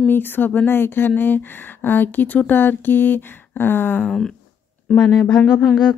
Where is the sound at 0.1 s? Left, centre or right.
Left.